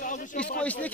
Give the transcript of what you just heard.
इसको इसने।